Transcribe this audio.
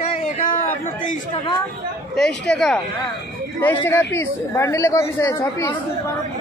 এটা আপনার 23 টাকা। 23 টাকা, 23 টাকা পিস। বান্ডিলে ক পিস আছে? 6 পিস।